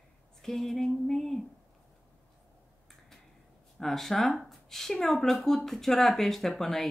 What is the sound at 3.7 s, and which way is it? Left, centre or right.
A woman's voice, centre.